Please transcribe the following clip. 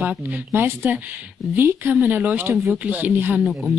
Meister, wie kann man Erleuchtung wirklich in die Handlung umsetzen?